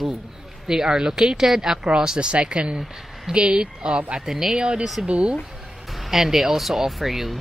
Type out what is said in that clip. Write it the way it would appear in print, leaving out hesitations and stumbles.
They are located across the second gate of Ateneo de Cebu, and they also offer you